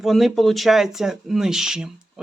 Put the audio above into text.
Вони, виходить, нижчі.